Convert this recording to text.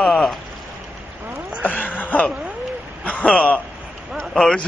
Oh,